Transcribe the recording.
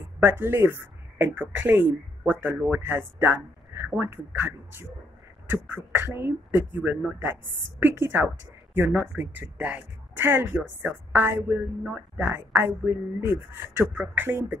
but live and proclaim what the Lord has done. I want to encourage you to proclaim that you will not die. Speak it out. You're not going to die. Tell yourself, I will not die. I will live to proclaim the